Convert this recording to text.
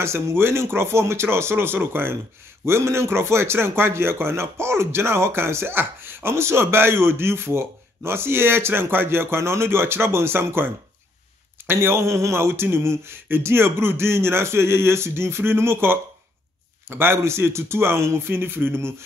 Asɛm wei ne nkurɔfoɔ a wɔkyerɛ ɔsorosoro kwan no. Wei mu ne nkurɔfoɔ a ɛkyerɛ nkwagyeɛ kwan. Na Paul gyina hɔ kan sɛ, ah, wɔn sɛ ɔbaa yɛ odiyifoɔ, na ɔse yɛ kyerɛ nkwagyeɛ kwan, na ɔno deɛ ɔkyerɛ bonsam kwan. Ɛnneɛ wo honhom a wote ne mu, edin a ɛboro din nyinaa so ɛyɛ Yesu din, firi no mu kɔ. Bible sɛ etutu ahonhom fi no firi no mu.